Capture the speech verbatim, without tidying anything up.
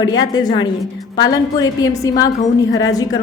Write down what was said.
પડ્યા તે જાણીએ. પાલનપુર એપીએમસીમાં ઘઉંની હરાજી.